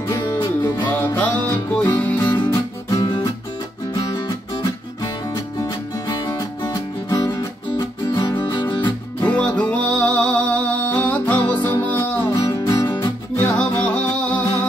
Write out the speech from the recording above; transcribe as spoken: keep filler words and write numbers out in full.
दिल लुभाता कोई। धुआं धुआं था वो समा, यहाँ वहाँ।